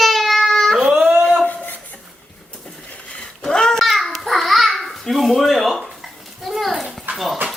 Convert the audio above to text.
어! 아빠. 이건 뭐예요? 오늘. 어.